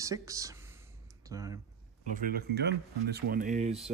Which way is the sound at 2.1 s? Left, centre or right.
Right.